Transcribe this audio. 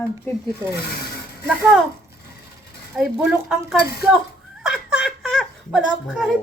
52. Nako! Ay, bulok ang card ko. Wala pa kahit.